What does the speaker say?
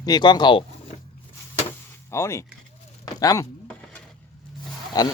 นี่กล้องเขา เอานี่ นำ อัน